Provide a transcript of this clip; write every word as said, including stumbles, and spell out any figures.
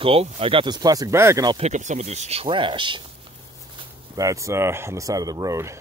I got this plastic bag and I'll pick up some of this trash that's uh, on the side of the road.